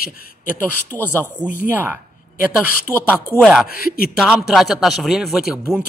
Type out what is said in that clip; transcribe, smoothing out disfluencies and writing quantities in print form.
Это что за хуйня? Это что такое? И там тратят наше время в этих бункерах.